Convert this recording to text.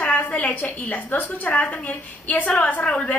Cucharadas de leche y las 2 cucharadas de miel, y eso lo vas a revolver.